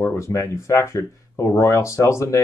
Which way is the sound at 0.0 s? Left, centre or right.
Left.